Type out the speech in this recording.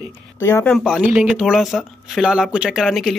तो यहाँ पे हम पानी लेंगे थोड़ा सा फ़िलहाल आपको चेक कराने के लिए।